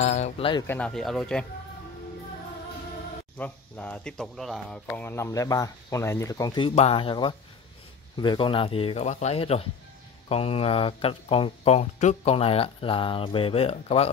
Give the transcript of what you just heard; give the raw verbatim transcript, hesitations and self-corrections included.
Lấy được cái nào thì alo cho em. Vâng, là tiếp tục đó là con năm không ba, con này như là con thứ ba cho các bác. Về con nào thì các bác lấy hết rồi. Con con con trước con này là về với các bác.